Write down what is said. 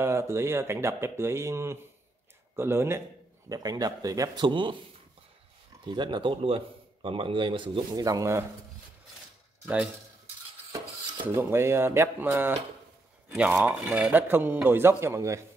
Tưới cánh đập, bếp tưới cỡ lớn đấy, bếp cánh đập rồi bếp súng thì rất là tốt luôn. Còn mọi người mà sử dụng cái dòng đây, sử dụng cái bếp nhỏ mà đất không đồi dốc nha mọi người.